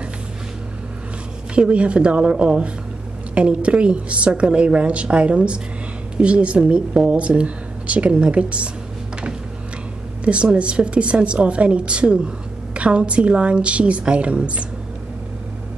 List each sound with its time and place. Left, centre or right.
1.5 s a woman's voice: right
10.2 s a woman's voice: right